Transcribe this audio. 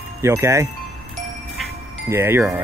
You okay? Yeah, you're all right.